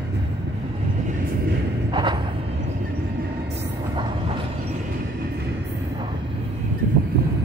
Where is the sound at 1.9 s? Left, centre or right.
Centre.